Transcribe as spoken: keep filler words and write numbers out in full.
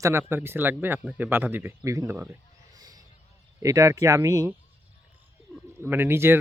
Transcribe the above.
আপনার পিছে লাগবে, আপনাকে বাধা দিবে বিভিন্নভাবে। এটা আর কি আমি মানে নিজের।